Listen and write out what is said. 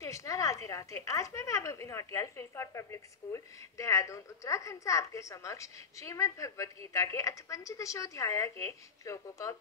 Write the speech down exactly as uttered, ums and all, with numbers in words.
कृष्णा, राधे राधे। आज मैं वैभव Nautiyal, फिलफाट public school, Dehradun, Uttarakhand से आपके समक्ष श्रीमद् भगवद गीता के अथ पंचदशोध्याय के श्लोकों का।